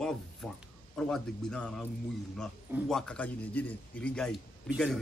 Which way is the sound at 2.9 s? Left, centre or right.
Centre.